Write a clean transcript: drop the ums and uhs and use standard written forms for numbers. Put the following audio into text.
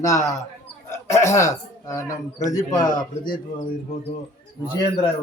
ನಮ್ಮ ಪ್ರದೀಪ್ ಇರ್ಬೋದು, ವಿಜಯೇಂದ್ರ.